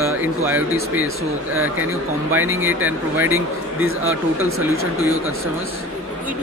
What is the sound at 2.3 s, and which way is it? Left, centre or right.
Speech, centre.